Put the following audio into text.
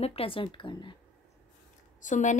Present करना है। सो मैंने।